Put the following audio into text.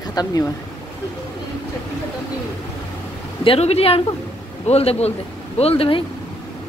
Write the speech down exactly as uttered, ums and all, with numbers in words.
खत्म नहीं हुआ। डरो भी नहीं को बोल दे बोल दे बोल दे भाई।